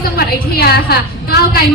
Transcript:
จังหวัดอยุธยาค่ะก้าวไกล